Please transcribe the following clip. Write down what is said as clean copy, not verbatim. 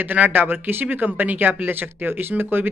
बैद्यनाथ डाबर, किसी भी कंपनी के आप ले सकते हो, इसमें कोई भी।